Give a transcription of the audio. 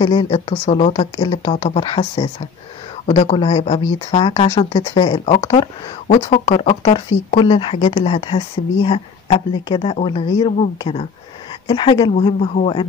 خلال اتصالاتك اللي بتعتبر حساسة، وده كله هيبقى بيدفعك عشان تتفائل أكتر وتفكر أكتر في كل الحاجات اللي هتحس بيها قبل كده والغير ممكنة. الحاجة المهمة هو ان.